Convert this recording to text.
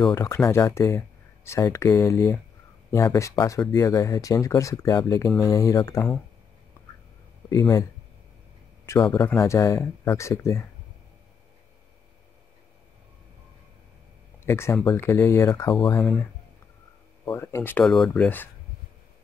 जो रखना चाहते हैं साइट के लिए। यहाँ पे पासवर्ड दिया गया है, चेंज कर सकते हैं आप, लेकिन मैं यही रखता हूँ। ईमेल जो आप रखना चाहे रख सकते हैं। एग्जाम्पल के लिए ये रखा हुआ है मैंने। और इंस्टॉल वर्डप्रेस।